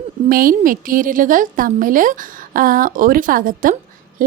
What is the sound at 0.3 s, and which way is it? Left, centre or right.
Speech, right.